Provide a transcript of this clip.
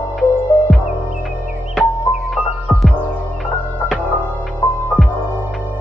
(no speech)